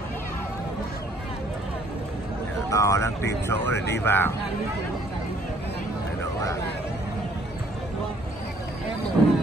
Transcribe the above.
Tàu đang tìm chỗ để đi vào. Để đỗ vào.